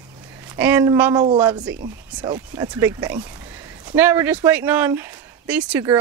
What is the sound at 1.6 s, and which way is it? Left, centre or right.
Speech, right.